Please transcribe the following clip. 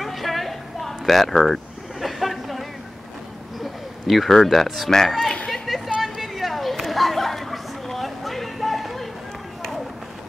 That hurt. You heard that smack. Get this on video. It's actually really hard.